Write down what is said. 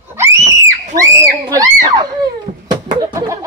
Oh my God.